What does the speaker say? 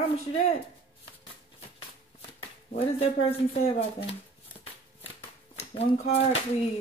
Promise you that. What does that person say about them? One card, please.